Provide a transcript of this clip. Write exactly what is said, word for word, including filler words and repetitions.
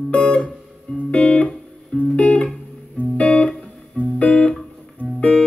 (no speech)